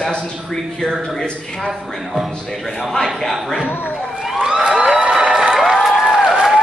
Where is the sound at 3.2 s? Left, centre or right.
Centre.